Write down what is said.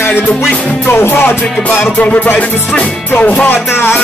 Night of the week. Go hard, drink a bottle, throw it right in the street. Go hard now.